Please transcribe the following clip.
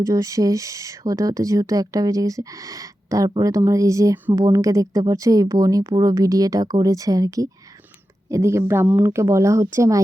পুজো শেষ হতে হতে যেহেতু 1টা বেজে গেছে। তারপরে তোমরা এই যে বোনকে দেখতে পাচ্ছ, এই বোনই পুরো ভিডিওটা করেছে আর কি। এদিকে ব্রাহ্মণকে বলা হচ্ছে।